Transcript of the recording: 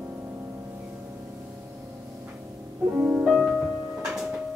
(no speech)